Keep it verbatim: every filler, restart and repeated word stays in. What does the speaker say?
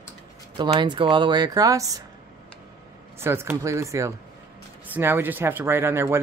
The lines go all the way across, so it's completely sealed. So now we just have to write on there what